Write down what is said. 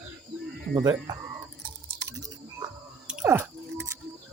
Tunggu.